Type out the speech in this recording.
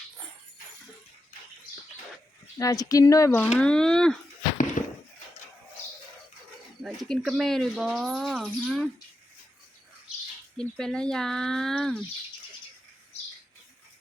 อยากจะกินด้วยบ่ฮะ อยากจะกินกับแม่ด้วยบ่ฮะ กินเป็นแล้วยัง